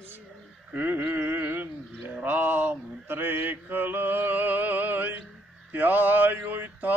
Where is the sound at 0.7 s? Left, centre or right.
Right.